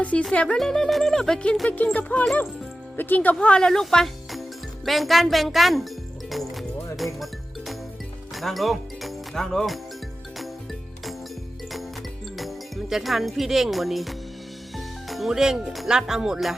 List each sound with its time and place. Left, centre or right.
0.0 s speech: left; by 1.4 s centre
1.7 s speech: left
3.4 s speech: left
3.7 s speech: centre
6.3 s music: centre
8.4 s speech: centre
12.4 s speech: centre
14.8 s music: centre
15.3 s speech: centre